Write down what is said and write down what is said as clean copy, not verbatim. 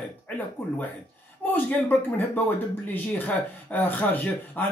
على كل واحد. ماهوش قال برك من هبه ودب اللي يجي خارج.